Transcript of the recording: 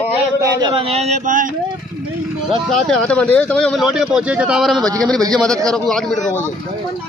रस्ता आते हाथ बंधे तो हम लौट के पहुंचे जतावर में बच गए। मेरी भैया मदद करो, कोई आदमी रोज।